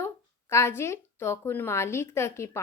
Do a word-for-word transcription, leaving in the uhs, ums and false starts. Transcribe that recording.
কাজে, তখন মালিক তাকে।